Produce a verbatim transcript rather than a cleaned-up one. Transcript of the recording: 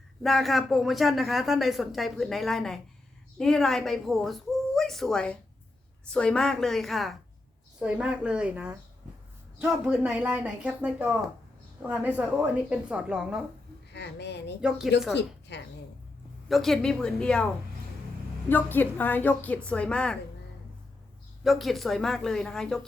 ราคาโปรโมชั่นนะคะ ท่านใดสนใจผืนไหนลายไหน นี่ลายใบโพธิ์สวยสวย สวยมากเลยค่ะ สวยมากเลยนะ ชอบผืนไหนลายไหนแคปหน้าจอตรงหาไม่สวยโอ้อันนี้เป็นสอดหลองเนาะ ค่ะแม่นี่ ยกขิดสด ยกขิดค่ะแม่ ยกขิดมีผืนเดียว ยกขิดนะคะยกขิดสวยมาก สวยมาก ยกขิดสวยมากเลยนะคะ ยก